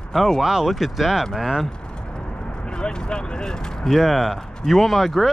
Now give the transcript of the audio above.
Oh, wow, look at that, man. Hit it right in the top of the head. Yeah. You want my grip?